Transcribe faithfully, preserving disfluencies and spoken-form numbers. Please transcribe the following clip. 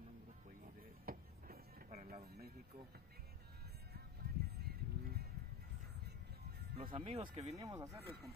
Un grupo ahí de para el lado México. Y los amigos que vinimos a hacerles.